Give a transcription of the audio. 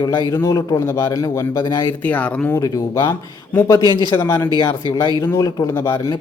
ഉള്ള 200 ലിറ്റർ കൊള്ളുന്ന ബാരലിന് 9,600 രൂപ. 35% DRC ഉള്ള 200 ലിറ്റർ കൊള്ളുന്ന ബാരലിന്.